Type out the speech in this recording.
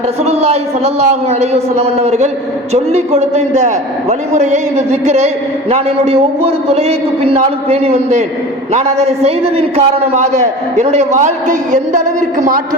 ரசூலுல்லாஹி ஸல்லல்லாஹு அலைஹி வஸல்லம் அவர்கள் சொல்லிக் கொடுத்த இந்த வழிமுறையை, இந்த திக்ரை நான் என்னுடைய ஒவ்வொரு தொழுகைக்கு பின்னாலும் பேணி வந்தேன். நான் அதனை செய்ததின் காரணமாக என்னுடைய வாழ்க்கை எந்த அளவிற்கு மாற்றம்.